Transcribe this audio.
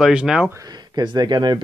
Those now, because they're going to